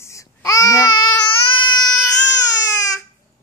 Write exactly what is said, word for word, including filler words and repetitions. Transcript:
Né?